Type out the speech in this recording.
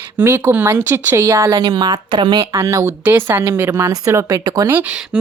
మీకు మంచి చెయ్యాలని మాత్రమే అన్న ఉద్దేశాన్ని మీరు మనసులో పెట్టుకొని.